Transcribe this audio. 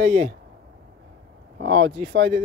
Are you? Oh, did you find it?